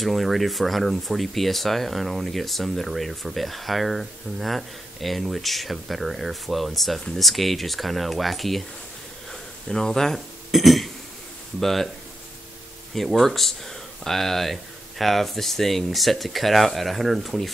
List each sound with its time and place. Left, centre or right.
0.0 s speech: centre
12.9 s speech: centre